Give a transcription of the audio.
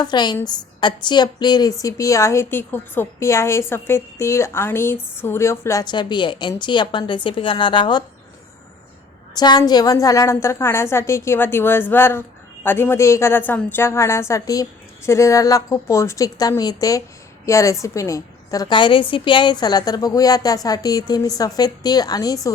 Friends, आजची आपली recipe आहे ती खूप सोपी आहे. सफेद तीळ आणि सूर्यफुलाच्या बिया यांची आपण रेसिपी करणार आहोत. छान जेवण झाल्यानंतर खाण्यासाठी किंवा दिवसभर आधीमध्ये एखादा चमचा खाण्यासाठी शरीराला खूप पौष्टिकता मिळते या रेसिपीने. तर काय रेसिपी आहे, चला तर बघूया. त्यासाठी इथे मी सफेद तीळ आणि